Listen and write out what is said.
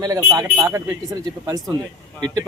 MLA గారు తాకట్టు పెట్టేసారని చెప్పే పరిస్థితి ఉంది. ఎట్టి.